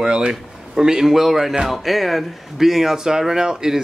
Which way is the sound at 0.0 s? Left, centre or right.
Centre.